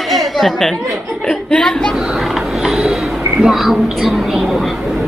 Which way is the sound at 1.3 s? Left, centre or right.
Centre.